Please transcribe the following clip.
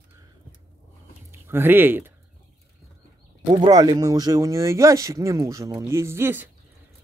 Греет. Убрали мы уже у нее ящик, не нужен он ей здесь.